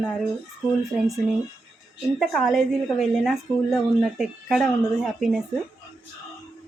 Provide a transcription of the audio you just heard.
School ఫ్రెండ్స్ని. ఇంత కాలేజీలకు వెళ్ళినా స్కూల్లో ఉన్నట్టు ఎక్కడ ఉండదు హ్యాపీనెస్.